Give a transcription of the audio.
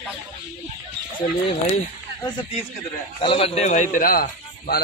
चलिए भाई, सतीश किधर है? कल बर्थडे भाई तेरा।